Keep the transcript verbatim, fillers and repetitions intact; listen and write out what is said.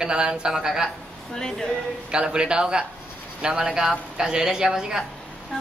Kenalan sama kakak? Boleh dong. Kalau boleh tahu, Kak, nama lengkap Kak Zahra siapa sih, Kak?